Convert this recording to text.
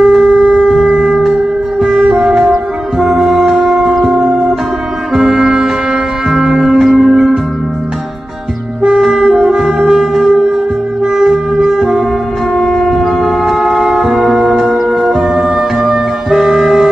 (no speech)